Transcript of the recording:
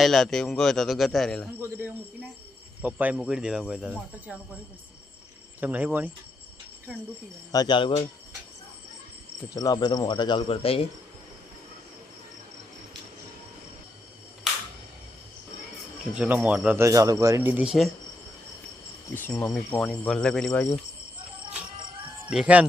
આયેલા તે ઊંઘો હતા તો ગતા રહેલા. ગોદડે મૂકીને. પપ્પાએ મૂકી દીધેલા ઊંઘો હતા. મોટર ચાલુ કરવી પડશે. કેમ નહીં પાણી? ઠંડુ પીવાનું. હા, ચાલુ કર. તો ચલો, આપણે તો મોટર ચાલુ કરતા આવીએ. તો ચલો, મોટર તો ચાલુ કરી દીધી છે. કિશન મમ્મી પાણી ભરલે પેલી બાજુ દેખાય ને.